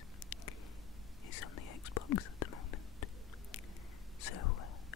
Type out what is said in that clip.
It's on the Xbox at the moment. So.